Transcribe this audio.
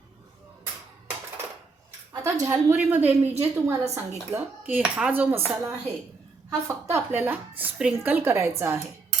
आता झालमुरीमध्ये मी जे तुम्हाला सांगितलं की हा जो मसाला आहे हा फक्त आपल्याला स्प्रिंकल करायचा आहे.